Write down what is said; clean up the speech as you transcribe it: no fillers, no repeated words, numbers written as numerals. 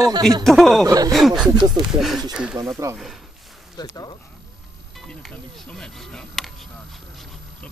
I tu. Właśnie przez to skręca się śmigła, naprawdę. Ile tam jest 100 metrów, tak?